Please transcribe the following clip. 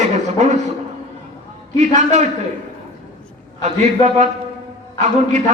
গেছে। বলেছ কি ঠান্ডা হয়েছে? আজীব ব্যাপার, আগুন কি?